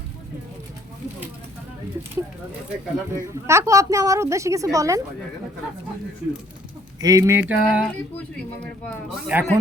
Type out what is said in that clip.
কাকু, আপনি আমার উদ্দেশ্যে কিছু বলেন। এই মেয়েটা এখন।